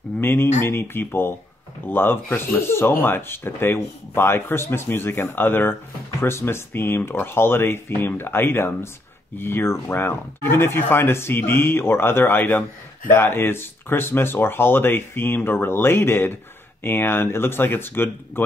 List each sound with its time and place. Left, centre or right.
0.2 s speech: left